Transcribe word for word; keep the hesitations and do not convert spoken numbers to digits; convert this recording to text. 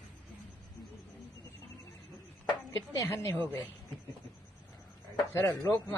कितनी हानि हो गई। सारा लोक।